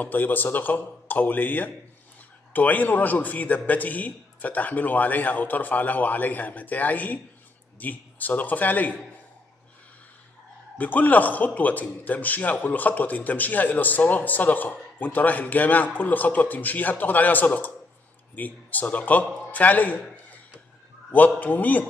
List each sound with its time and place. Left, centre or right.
0.0 s a man's voice: left
10.8 s a man's voice: left
21.4 s a man's voice: left